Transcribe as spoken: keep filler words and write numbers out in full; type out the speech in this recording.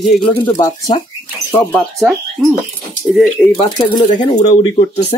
যে এগুলো কিন্তু বাচ্চা, সব বাচ্চা। হুম, এই যে এই বাচ্চাগুলো দেখেন উড়াউড়ি করতেছে।